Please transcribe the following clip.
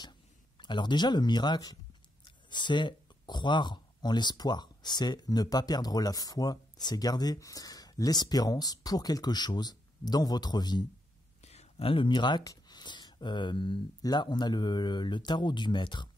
Alors déjà, le miracle, c'est croire en l'espoir, c'est ne pas perdre la foi, c'est garder l'espérance pour quelque chose dans votre vie. Hein, le miracle, là, on a le tarot du maître.